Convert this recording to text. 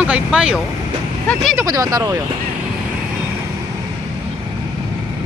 なんかいっぱいよ。さっきんとこで渡ろうよ。